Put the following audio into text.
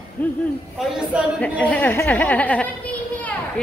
Are you sending me? Should be here.